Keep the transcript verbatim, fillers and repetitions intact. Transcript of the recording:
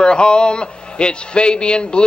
Home. It's Fabian Blue.